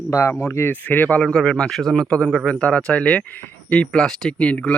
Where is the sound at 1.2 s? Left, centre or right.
Centre.